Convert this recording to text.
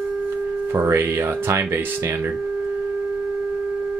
For a time-based standard.